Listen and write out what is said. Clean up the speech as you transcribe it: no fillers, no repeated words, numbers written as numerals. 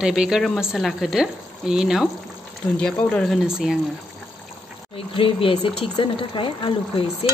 ओमफ्राय बे गरम मसालाखौदो बेनि उनाव दुन्दिया पाउदार होनोसै आङो। ओमफ्राय ग्रेभिया एसे थिग जानो थाखाय आलुखौ एसे।